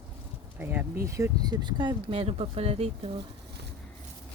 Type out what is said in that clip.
Kaya be sure to subscribe. Meron pa pala rito.